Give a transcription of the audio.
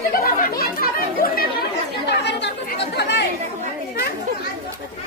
দরখাস্ত করতে হবে।